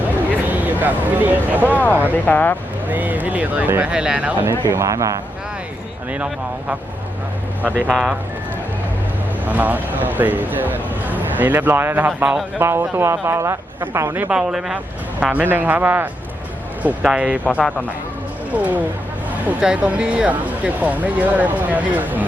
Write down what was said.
นี่อยู่กับพี่หลี สวัสดีครับ นี่พี่หลีตัวไปไทยแลนด์แล้ว อันนี้ถือไม้มา ใช่ อันนี้น้องๆครับ สวัสดีครับ น้องๆ FC เจอกัน นี่เรียบร้อยแล้วนะครับ เบาเบาตัวเบาแล้วกระเป๋านี่เบาเลยไหมครับ ถามนิดนึงครับว่าถูกใจ Forza ตอนไหน ถูกใจตรงที่แบบเก็บของได้เยอะอะไรพวกเนี้ยพี่